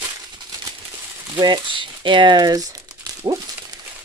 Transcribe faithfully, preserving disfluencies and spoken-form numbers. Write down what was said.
which is, whoops,